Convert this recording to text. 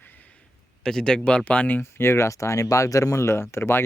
त्याची देखभाल पाणी वेगळं असतं. आणि बाग जर म्हणलं तर बाग.